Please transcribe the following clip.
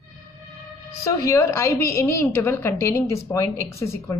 So here I be any interval containing this point x is equal